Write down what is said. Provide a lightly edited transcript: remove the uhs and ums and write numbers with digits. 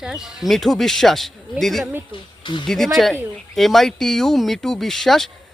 Mithu Biswas. দিদি MITU Mitu Biswas.